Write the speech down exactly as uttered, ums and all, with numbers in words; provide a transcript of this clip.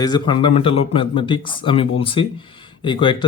এই যে fundamental of mathematics আমি বলছি, এই কয়েকটা।